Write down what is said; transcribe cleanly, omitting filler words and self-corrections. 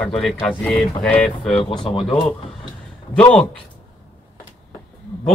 Dans les casiers, bref, grosso modo. Donc, bon.